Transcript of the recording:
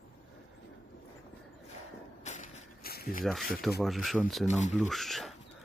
I zawsze towarzyszący nam bluszcz.